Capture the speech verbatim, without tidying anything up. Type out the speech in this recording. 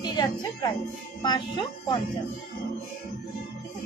যাচ্ছে প্রাইস পাঁচশো পঞ্চাশ। ঠিক আছে।